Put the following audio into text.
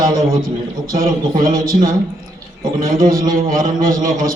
రాలేకపోతున్నాడు. ఒకసారి ఒకవేళ వచ్చినా ఒక నెల రోజులు, వారం రోజులు.